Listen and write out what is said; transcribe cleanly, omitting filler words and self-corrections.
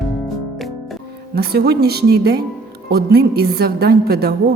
На сьогоднішній день одним із завдань педагога